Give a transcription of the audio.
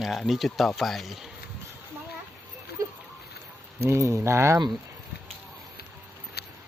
อันนี้จุดต่อไฟ นี่น้ำ